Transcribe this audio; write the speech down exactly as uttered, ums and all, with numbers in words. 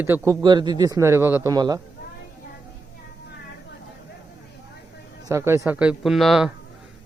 इथं खूप गर्दी दिसणार आहे बघा तुम्हाला. सकाळी सकाळी पुन्हा.